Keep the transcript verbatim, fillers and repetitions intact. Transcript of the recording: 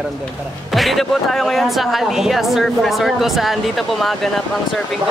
Meron doon, tara. Nandito po tayo ngayon sa Aliyah Surf Resort kung saan dito po maganap ang surfing.